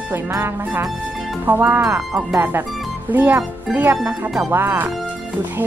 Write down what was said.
สวยมากนะคะ เพราะว่าออกแบบแบบเรียบเรียบนะคะ แต่ว่าดูเท่